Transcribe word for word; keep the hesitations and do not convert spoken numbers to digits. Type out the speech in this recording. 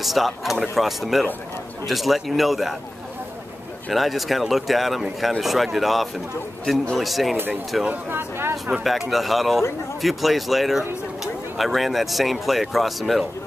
Stop coming across the middle. I'm just letting you know that. And I just kind of looked at him and kind of shrugged it off and didn't really say anything to him. Just went back into the huddle. A few plays later, I ran that same play across the middle.